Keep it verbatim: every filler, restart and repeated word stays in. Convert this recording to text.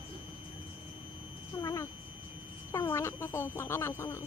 ก็ม้วนใหม่ ช่วงม้วนอ่ะก็คืออยากได้บานแค่ไหน